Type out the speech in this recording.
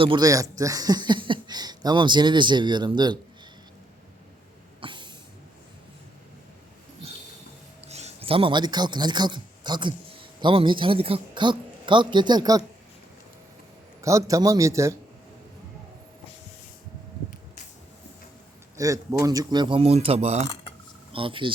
Da burada yattı. Tamam, seni de seviyorum, dur. Tamam hadi kalkın, hadi kalkın. Kalkın. Tamam yeter, hadi kalk. Kalk. Kalk yeter, kalk. Kalk tamam yeter. Evet, boncuk ve pamuğun tabağı. Afiyet.